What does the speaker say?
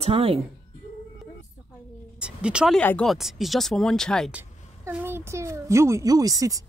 Time. The trolley I got is just for one child. Me too. You will sit.